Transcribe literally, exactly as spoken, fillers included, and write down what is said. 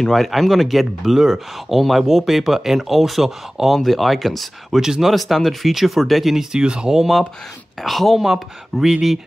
Right, I'm gonna get blur on my wallpaper and also on the icons, which is not a standard feature. For that, you need to use HomeUp. HomeUp really